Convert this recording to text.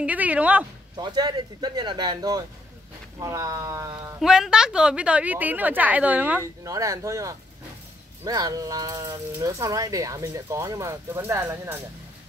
Cái gì đúng không? Chó chết thì tất nhiên là đền thôi. Hoặc là nguyên tắc rồi, bây giờ uy tín của trại rồi đúng không? Nó đền thôi, nhưng mà mấy là lứa sau nó lại đẻ mình lại có, nhưng mà cái vấn đề là như nào nhỉ?